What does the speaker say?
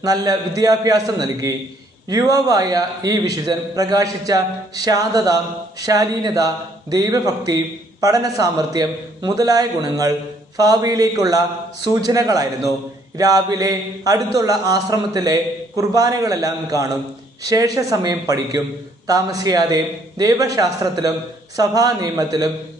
നല്ല വിദ്യാഭ്യാസം നൽകി. യുവാവായ ഈ വിശുദ്ധൻ പ്രകാശിച്ച ശാന്തത, ശാലീനത, ദൈവഭക്തി, പഠന സാമർഥ്യം മുതലായ ഗുണങ്ങൾ ഭാവിയിലേക്കുള്ള സൂചനകളായിരുന്നു. രാവിലെ അടുത്തുള്ള ആശ്രമത്തിലെ കുർബാനകളെല്ലാം കാണും. ശേഷസമയം പഠിക്കും. താമസിയാതെ ദൈവശാസ്ത്രത്തിലും സഭാ നിയമത്തിലും